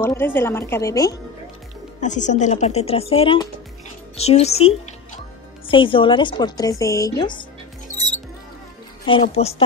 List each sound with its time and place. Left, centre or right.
0.0 s a woman's voice: centre
2.0 s a woman's voice: left
9.0 s a woman's voice: centre